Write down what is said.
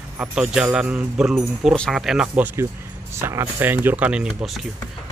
Atau jalan berlumpur sangat enak bosku. Sangat saya anjurkan ini bosku.